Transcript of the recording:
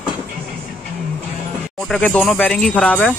Motor के दोनों bearing ही खराब है।